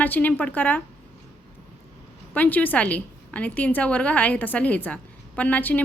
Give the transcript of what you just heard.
50ची निमपट करा, 25 आली आणि 3चा वर्ग आहे तसा लिहायचा. 50ची.